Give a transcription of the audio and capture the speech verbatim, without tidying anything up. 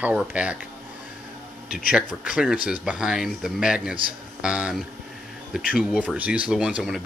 PowerPak to check for clearances behind the magnets on the two woofers. These are the ones I'm gonna